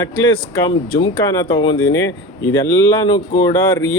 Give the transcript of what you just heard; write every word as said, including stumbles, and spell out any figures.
Necklace come ಜುಮ್ಕಾನ ತೊಗೊಂಡಿದ್ದೀನಿ. ಇದೆಲ್ಲನೂ ಕೂಡ.